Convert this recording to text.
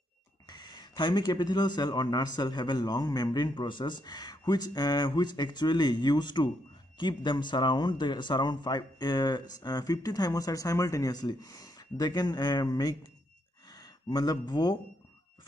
Thymic epithelial cell or nurse cell have a long membrane process which actually used to keep them surround 50 thymocytes simultaneously. They can make, मतलब वो।